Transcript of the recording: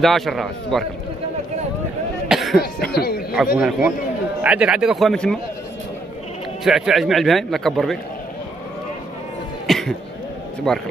11 راس تبارك الله. عفوا اخوان، عندك اخوان من تما. تفع جميع البهايم الله يكبر بك. تبارك الله.